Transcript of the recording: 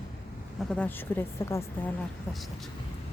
Ne kadar şükür etsek az değerli arkadaşlar.